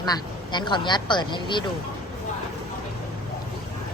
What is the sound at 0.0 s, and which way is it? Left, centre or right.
Speech, centre.